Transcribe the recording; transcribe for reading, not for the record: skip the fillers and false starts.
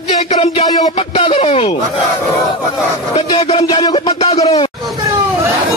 कच्चे कर्मचारियों को पक्का करो, कच्चे कर्मचारियों को पक्का करो।